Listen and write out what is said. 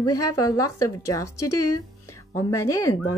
We have a lot of jobs to do. 엄마는